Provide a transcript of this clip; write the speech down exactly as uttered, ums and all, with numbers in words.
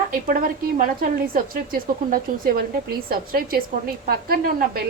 ఇప్పటివరకు మన ఛానల్ని సబ్స్క్రైబ్ చేసుకోకుండా చూసేవాలంటే ప్లీజ్ సబ్స్క్రైబ్ చేసుకోండి. పక్కనే ఉన్న బెల్.